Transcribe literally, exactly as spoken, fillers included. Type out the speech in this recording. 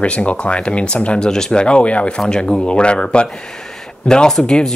Single client. I mean, sometimes they'll just be like, oh yeah, we found you on Google or whatever. But that also gives